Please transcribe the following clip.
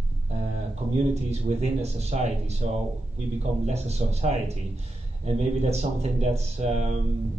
Communities within a society, so we become less a society. And maybe that's something that's